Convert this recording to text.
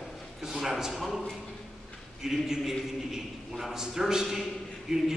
Because when I was hungry, you didn't give me anything to eat. When I was thirsty, you didn't give